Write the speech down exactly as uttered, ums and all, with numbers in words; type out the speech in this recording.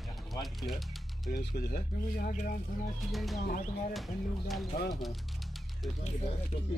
है लेकिन इसको जो है यहाँ ग्राम समाज की गई, वहाँ तुम्हारे लोग डाल। हाँ हाँ, क्योंकि।